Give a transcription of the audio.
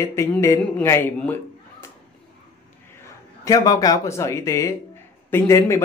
Tính đến ngày Theo báo cáo của Sở Y tế, tính đến 17.